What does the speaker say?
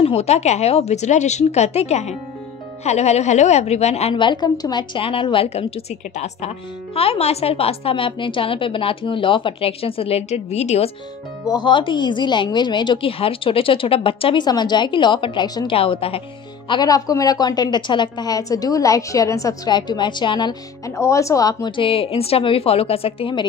होता क्या है और विजुअलाइजेशन करते क्या हैं? Hello hello hello everyone and welcome to my channel, welcome to Secret Aastha. Hi myself Aastha, मैं अपने चैनल पे बनाती हूँ law of attraction से रिलेटेड वीडियोस बहुत ही ईजी लैंग्वेज में, जो कि हर छोटे छोटा बच्चा भी समझ जाए कि law of attraction क्या होता है। अगर आपको मेरा कंटेंट अच्छा लगता है तो do like, share and subscribe to my channel and also आप मुझे इंस्टा में भी फॉलो कर सकते हैं। मेरे।